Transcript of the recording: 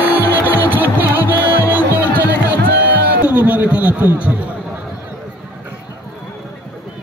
ওভারে খেলা চলছে।